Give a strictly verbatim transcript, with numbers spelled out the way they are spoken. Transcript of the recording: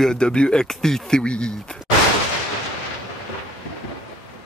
W X C series.